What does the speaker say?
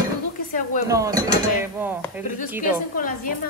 Dudo que sea huevo. No, sí es huevo, es líquido. ¿Pero qué hacen con las yemas?